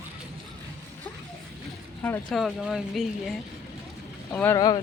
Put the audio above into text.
6:30 વાગે બેસી ગયા હે. વારો આવે.